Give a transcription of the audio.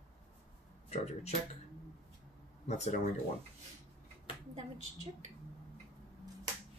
Drive trigger check. That's it, I only get one. Damage check.